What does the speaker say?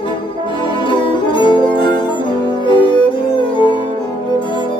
(no speech)